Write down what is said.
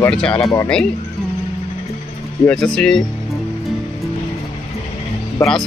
కూడా చాలా బాగున్నాయి. ఇవి వచ్చేసి బ్రాస్.